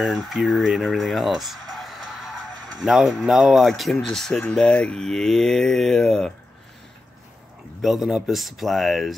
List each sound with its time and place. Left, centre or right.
0.0 s speech: centre
4.4 s speech: centre
7.8 s speech: centre